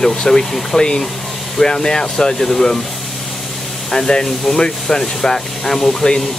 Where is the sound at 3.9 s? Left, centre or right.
Centre.